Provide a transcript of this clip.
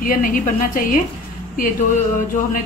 नहीं बनना चाहिए। ये दो जो हमने।